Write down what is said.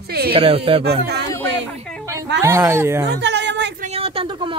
Sí. ¿Cree usted, pues? Bastante. Ay, ya. Nunca lo habíamos extrañado tanto como